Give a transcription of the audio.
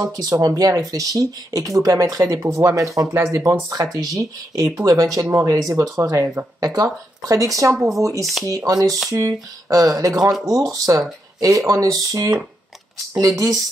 Qui seront bien réfléchies et qui vous permettraient de pouvoir mettre en place des bonnes stratégies et pour éventuellement réaliser votre rêve. D'accord? Prédiction pour vous ici, on est sur les grandes ours et on est sur les 10.